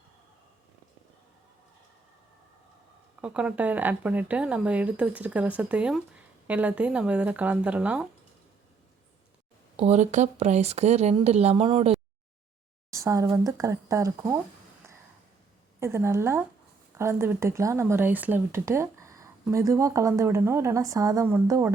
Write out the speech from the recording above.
Coconut oil add பண்ணிவிட்டு நம்ம எடுத்து வச்சுருக்க ரசத்தையும் எல்லாத்தையும் நம்ம இதில் கலந்துடலாம். ஒரு கப் ரைஸ்க்கு 2 லெமனோட சாறு வந்து கரெக்டாக இருக்கும். இது நல்லா கலந்து விட்டுக்கலாம். நம்ம ரைஸில் விட்டுட்டு மெதுவாக கலந்து விடணும், இல்லைன்னா சாதம் வந்து.